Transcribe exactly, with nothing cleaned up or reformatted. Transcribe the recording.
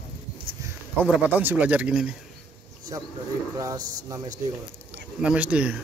Kamu berapa tahun sih belajar gini nih? Siap, dari kelas enam S D. enam S D.